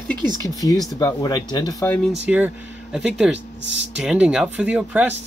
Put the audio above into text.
I think he's confused about what identify means here. I think they're standing up for the oppressed.